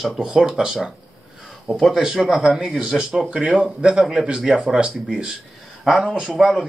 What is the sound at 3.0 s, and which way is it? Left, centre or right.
Speech, centre.